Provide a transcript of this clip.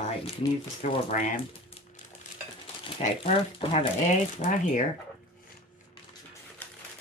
You can use the store brand. Okay, first I have an egg right here.